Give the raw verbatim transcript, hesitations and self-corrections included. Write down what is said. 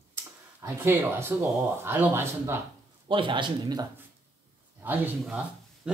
알케이로 안 쓰고 R로 많이 쓴다. 그렇게 아시면 됩니다. 아시겠습니까?